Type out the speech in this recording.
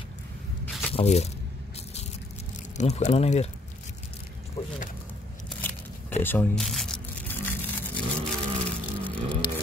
Wir. Ini bukan none, Wir. Gak iso iki.